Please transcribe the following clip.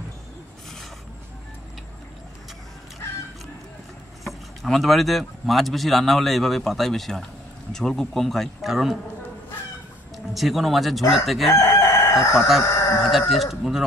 আমাদের বাড়িতে মাছ বেশি রান্না হলে এইভাবে পাতাই বেশি হয়, ঝোল খুব কম খাই, কারণ যে কোনো মাছের ঝোলের থেকে তার পাতা ভাজার টেস্ট বন্ধুরা।